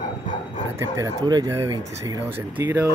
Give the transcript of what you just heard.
Una temperatura ya de 26 grados centígrados.